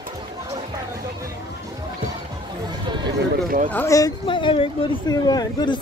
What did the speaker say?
Oh, my Eric, good to see you, man. Good to